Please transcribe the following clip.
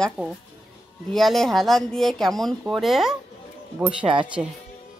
দেখো দেয়ালে হেলান দিয়ে কেমন করে বসে আছে।